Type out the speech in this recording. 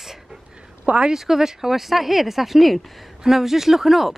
What I discovered, I was sat here this afternoon and I was just looking up.